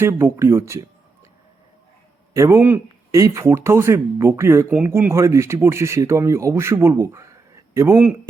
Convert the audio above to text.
বক্রি হচ্ছে এবং এই ফোর্থ হাউসে বক্রি হয়ে কোন কোন ঘরে দৃষ্টি পড়ছে সে তো আমি অবশ্যই বলবো। এবং